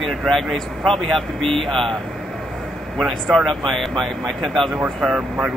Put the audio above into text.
In a drag race would probably have to be when I start up my 10,000 horsepower Margarita.